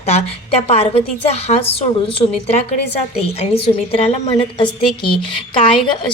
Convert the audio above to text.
आता त्या पार्वतीचा हात सोडून सुमित्राकडे जाते आणि सुमित्राला म्हणत असते की काय ग.